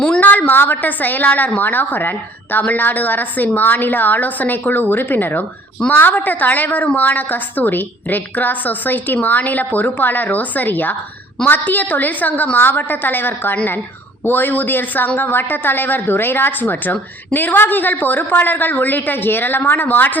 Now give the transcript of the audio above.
முன்னாள் மாவட்ட செயலாளர் மனோகரன், தமிழ்நாடு அரசின் மாநில ஆலோசனை குழு உறுப்பினரும் மாவட்ட தலைவருமான கஸ்தூரி, red cross society மாநில பொறுப்பாளர் ரோசரியா, மத்திய தொழிற்சங்க மாவட்ட தலைவர் கண்ணன், ஓய்வூதியர் சங்க வட்ட தலைவர் துரைராஜ் மற்றும் நிர்வாகிகள், பொறுப்பாளர்கள் உள்ளிட்ட ஏராளமான மாற்றுத்